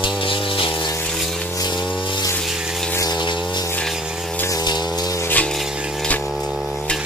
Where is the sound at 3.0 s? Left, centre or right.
Left.